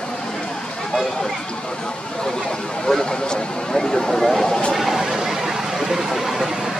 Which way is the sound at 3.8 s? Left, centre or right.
Centre.